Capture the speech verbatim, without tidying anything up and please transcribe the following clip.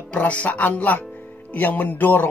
Perasaanlah yang mendorong.